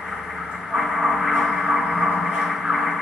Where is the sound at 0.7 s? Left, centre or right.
Centre.